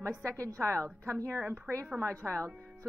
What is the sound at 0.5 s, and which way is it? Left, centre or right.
Speech, right.